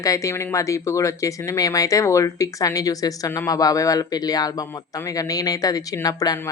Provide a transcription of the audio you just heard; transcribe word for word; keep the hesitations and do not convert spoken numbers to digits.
అయితే ఈవినింగ్ మా దీపు కూడా వచ్చేసింది. మేమైతే ఓల్డ్ పిక్స్ అన్ని చూసేస్తున్నాం, మా బాబాయ్ వాళ్ళ పెళ్లి ఆల్బమ్ మొత్తం. ఇక నేనైతే అది చిన్నప్పుడు అనమాట.